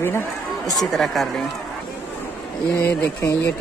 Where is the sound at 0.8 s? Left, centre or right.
Centre.